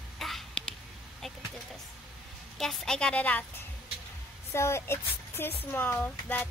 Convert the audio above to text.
I can do this. Yes, I got it out. So it's too small, but